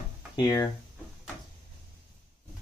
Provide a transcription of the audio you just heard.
Here.